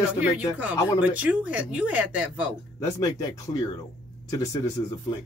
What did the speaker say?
Here you come. But you had that vote. Let's make that clear, though, to the citizens of Flint.